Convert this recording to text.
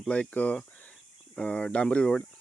आपला एक डांबरी रोड.